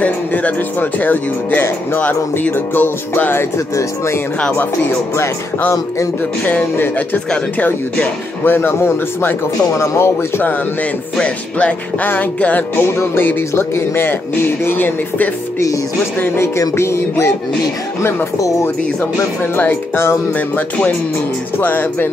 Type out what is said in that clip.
I just want to tell you that. No, I don't need a ghost ride to explain how I feel black. I'm independent. I just got to tell you that. When I'm on this microphone, I'm always trying to end fresh black. I got older ladies looking at me. They in their 50s. Wish they can be with me. I'm in my 40s. I'm living like I'm in my 20s. Driving.